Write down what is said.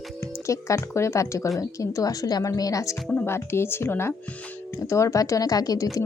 Cake cut করে birthday করবে। কিন্তু আসলে আমার মেয়ের আজকে কোনো বার্থডে ছিল না। তো ওর বার্থডে অনেক আগে 2-3।